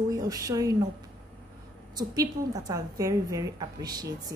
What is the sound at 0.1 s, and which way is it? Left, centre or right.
Speech, centre.